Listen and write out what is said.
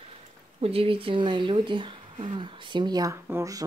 Удивительные люди, семья, муж,